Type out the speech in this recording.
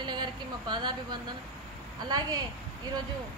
గారికి మా పాదాభివందనం. అలాగే ఈరోజు